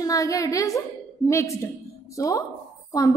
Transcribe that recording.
आ गया, it is mixed. So.